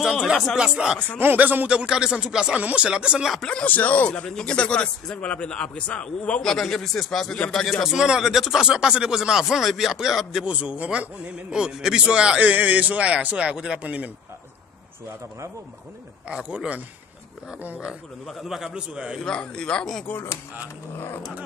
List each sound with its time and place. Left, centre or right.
0.3 s a man's voice: centre
1.2 s speech: right
3.4 s a man's voice: centre
7.3 s speech: centre
7.8 s speech: centre
16.3 s speech: centre
18.2 s a man's voice: centre
19.2 s speech: centre
20.1 s speech: left